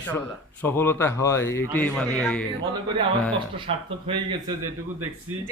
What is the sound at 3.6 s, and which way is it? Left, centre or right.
Speech, centre.